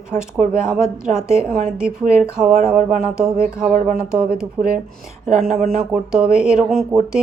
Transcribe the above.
Breakfast করবে, আবার রাতে মানে দুপুরের খাবার আবার বানাতে হবে, খাবার বানাতে হবে, দুপুরে রান্নাবান্না করতে হবে, এরকম করতেই।